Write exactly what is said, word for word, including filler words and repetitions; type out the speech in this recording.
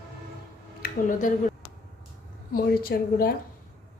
হলুদের গুঁড়া, মরিচের গুঁড়া।